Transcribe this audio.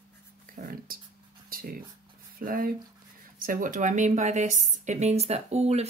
Current to flow. So what do I mean by this? It means that all of